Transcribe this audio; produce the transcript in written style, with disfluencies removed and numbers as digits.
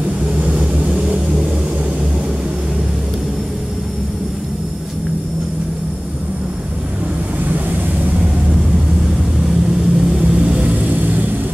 (no speech)